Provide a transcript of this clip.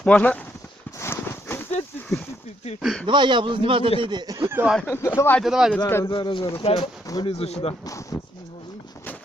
Можна? Давай я буду знімати, ти йди. Давай, давайте, давайте, чекайте. Зараз, зараз, зараз. Я вилізу сюди.